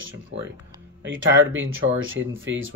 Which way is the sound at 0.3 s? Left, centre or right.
Right.